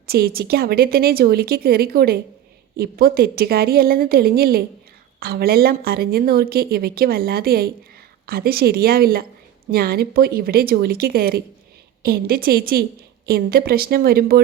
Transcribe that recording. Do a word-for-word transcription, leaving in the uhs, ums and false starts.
ചേച്ചിക്ക് അവിടെ തന്നെ ജോലിക്ക് കയറിക്കൂടെ? ഇപ്പോൾ തെറ്റുകാരിയല്ലെന്ന് തെളിഞ്ഞില്ലേ? അവളെല്ലാം അറിഞ്ഞെന്നോർക്കെ ഇവയ്ക്ക് വല്ലാതെയായി. അത് ശരിയാവില്ല, ഞാനിപ്പോൾ ഇവിടെ ജോലിക്ക് കയറി. എന്റെ ചേച്ചി എന്ത് പ്രശ്നം വരുമ്പോഴും.